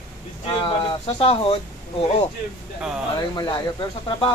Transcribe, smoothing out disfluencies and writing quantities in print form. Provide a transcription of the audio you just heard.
Sa sahod, oo. Malayong malayo. Pero sa trabaho,